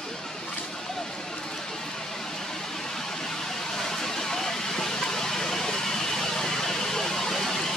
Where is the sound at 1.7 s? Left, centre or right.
Centre.